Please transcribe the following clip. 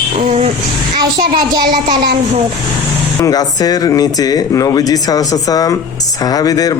আয়েশা রাদিয়াল্লাহু তাআলা আনহুর। গাছের নিচে নবীজি সাল্লাল্লাহু আলাইহি ওয়াসাল্লাম সাহাবীদের